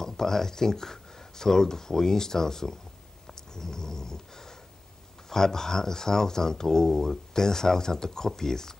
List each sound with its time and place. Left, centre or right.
0.0 s speech: centre
3.3 s dog: centre
5.3 s speech: centre